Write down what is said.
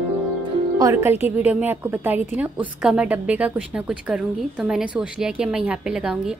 और कल के वीडियो में आपको बता रही थी ना, उसका मैं डब्बे का कुछ ना कुछ करूँगी, तो मैंने सोच लिया कि मैं यहाँ पे लगाऊंगी।